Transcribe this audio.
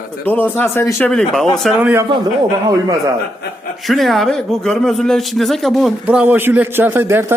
Dolu olsa sen işe bilin bak. O sen onu yapan da o bana uymaz abi. Şu ne abi? Bu görme özürler için desek ya bu Bravo Juliet Delta.